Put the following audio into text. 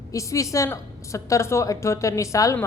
ઈસવીસન 1778ની સાલમાં.